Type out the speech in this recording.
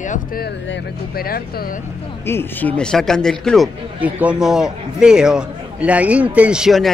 ¿Usted de recuperar todo esto? Y si me sacan del club y como veo la intencionalidad.